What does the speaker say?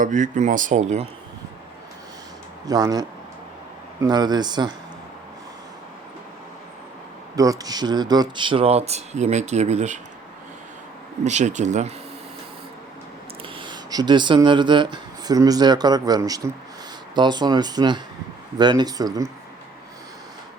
Büyük bir masa oluyor. Yani neredeyse 4 kişi rahat yemek yiyebilir. Bu şekilde. Şu desenleri de pürmüzle yakarak vermiştim. Daha sonra üstüne vernik sürdüm.